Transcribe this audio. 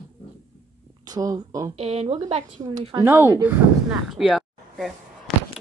12. Oh. And we'll get back to you when we find something to do from Snapchat. Yeah. Okay.